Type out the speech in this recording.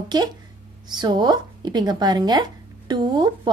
Okay, so இப்போ இங்க பாருங்க, 2.